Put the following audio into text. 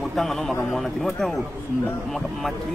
Kotanga no makambo wana te, ntango makila.